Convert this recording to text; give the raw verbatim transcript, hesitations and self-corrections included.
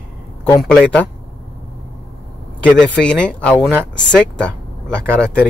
Completa que define a una secta, las características.